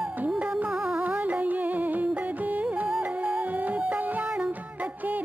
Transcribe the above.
இந்த மாலை ஏங்குது. கல்யாணம் கச்சேரி.